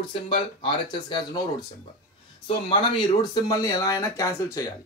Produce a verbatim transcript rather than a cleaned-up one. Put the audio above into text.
Symbol, R H S has no root symbol. So మనం ఈ route సింబల్ని ఎలా అయినా క్యాన్సిల్ చేయాలి.